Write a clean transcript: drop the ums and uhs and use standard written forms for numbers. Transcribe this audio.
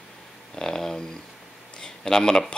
And I'm going to